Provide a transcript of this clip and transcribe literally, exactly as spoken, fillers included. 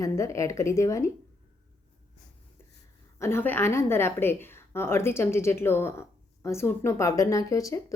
અંદર એડ કરી દેવાની. અને હવે આના અંદર આપણે અડધી ચમચી જેટલો સૂંઠનો પાવડર નાખ્યો છે. તો.